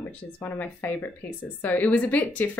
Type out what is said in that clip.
Which is one of my favorite pieces. So it was a bit different.